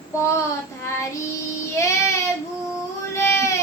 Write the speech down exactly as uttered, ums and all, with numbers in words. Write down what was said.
পথ হারিয়ে ভুলে।